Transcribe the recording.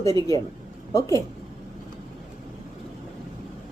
തരികയാണ്. ഓക്കെ.